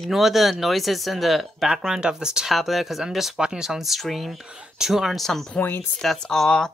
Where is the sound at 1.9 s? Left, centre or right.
Centre.